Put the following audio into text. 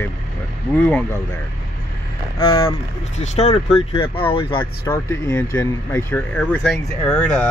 But we won't go there. To start a pre-trip, I always like to start the engine, make sure everything's aired up.